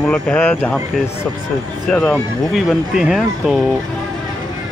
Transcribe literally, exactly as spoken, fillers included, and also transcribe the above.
मुल्क है जहाँ पे सबसे ज़्यादा मूवी बनती हैं। तो।